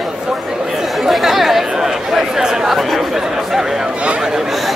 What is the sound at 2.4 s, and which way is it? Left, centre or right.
Chatter, centre.